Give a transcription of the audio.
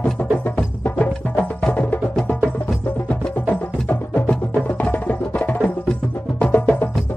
(no speech)